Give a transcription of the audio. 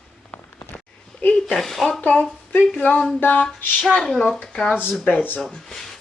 I tak oto wygląda szarlotka z bezą.